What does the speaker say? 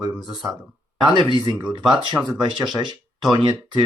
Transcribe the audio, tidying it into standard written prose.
Zasadom. Zmiany w leasingu 2026 to nie